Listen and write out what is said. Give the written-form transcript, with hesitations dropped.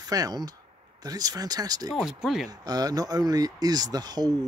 Found that it's fantastic. Oh, it's brilliant. Not only is the whole